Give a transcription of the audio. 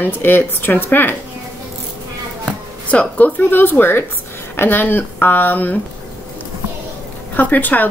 It's transparent. So go through those words and then help your child.